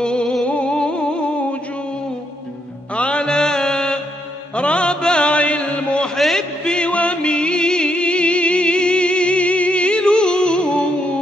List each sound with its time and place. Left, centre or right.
0.0 s a sound: centre
0.5 s music: left
2.9 s music: left
4.6 s mantra: left
6.1 s a sound: centre
6.6 s music: left
6.9 s music: left